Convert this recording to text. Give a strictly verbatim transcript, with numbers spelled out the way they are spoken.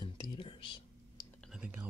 In theaters. And I think I'll